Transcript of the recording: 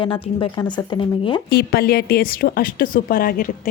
ತಿನ್ಬೇಕನ್ನಿಸುತ್ತೆ ನಿಮಗೆ. ಈ ಪಲ್ಯ ಟೇಸ್ಟು ಅಷ್ಟು ಸೂಪರ್ ಆಗಿರುತ್ತೆ.